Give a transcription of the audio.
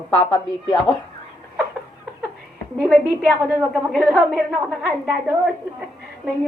Magpapa-BP ako. Hindi, may BP ako doon. Huwag ka mag-alala. Meron ako nakahanda doon. May